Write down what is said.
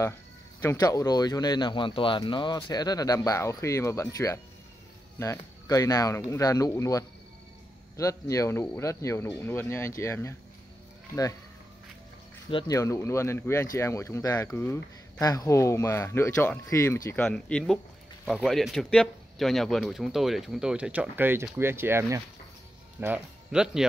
trong chậu rồi cho nên là hoàn toàn nó sẽ rất là đảm bảo khi mà vận chuyển. Đấy, cây nào nó cũng ra nụ luôn. Rất nhiều nụ, rất nhiều nụ luôn nha anh chị em nhé. Đây, rất nhiều nụ luôn nên quý anh chị em của chúng ta cứ tha hồ mà lựa chọn khi mà chỉ cần inbox và gọi điện trực tiếp cho nhà vườn của chúng tôi để chúng tôi sẽ chọn cây cho quý anh chị em nhé. Đó, rất nhiều.